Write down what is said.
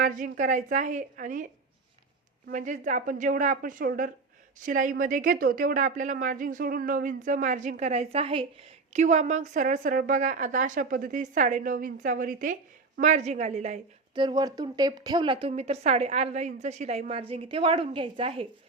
Margin करायचं आहे आणि म्हणजे आपण जेवढा आपण शोल्डर शिलाईमध्ये घेतो तेवढा आपल्याला मार्जिन सोडून 9 इंच मार्जिन करायचं आहे. किंवा मग सरळ सरळ बघा, आता अशा पद्धतीने 9.5 इंचावर इथे मार्जिन आलेला आहे. जर वरतून टेप ठेवला तुम्ही तर अर्धा इंच शिलाई मार्जिन इथे वाढून घ्यायचं आहे.